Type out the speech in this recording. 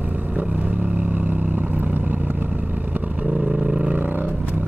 (no speech)